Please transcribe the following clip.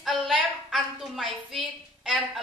A lamp unto my feet and a